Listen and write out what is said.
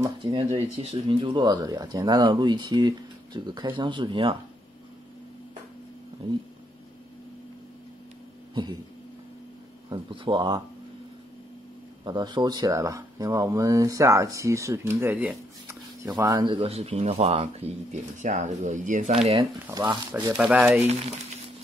那么今天这一期视频就录到这里啊，简单的录一期这个开箱视频啊。哎，嘿嘿，很不错啊，把它收起来吧。行吧，我们下期视频再见。喜欢这个视频的话，可以点一下这个一键三连，好吧，大家拜拜。